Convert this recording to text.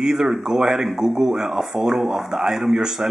Either go ahead and Google a photo of the item you're selling.